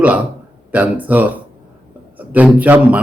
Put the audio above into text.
त्यांच्या.